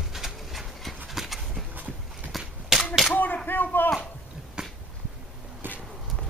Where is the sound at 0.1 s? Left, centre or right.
Centre.